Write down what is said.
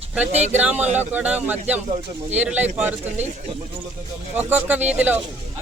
ప్రతి గ్రామంలో కూడా మద్యం ఏరులై పారుతుంది. ఒక్కొక్క వీధిలో.